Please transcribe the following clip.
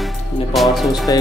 हमने power source का।